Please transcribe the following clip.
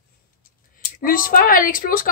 Lucifer, elle explose.